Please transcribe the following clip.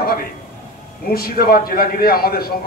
হবে মুর্শিদাবাদ জেলা জুড়ে আমাদের।